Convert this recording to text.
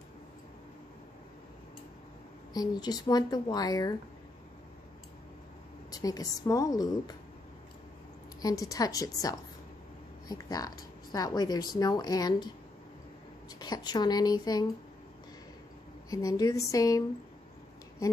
And you just want the wire to make a small loop and to touch itself like that. So that way there's no end to catch on anything. And then do the same. And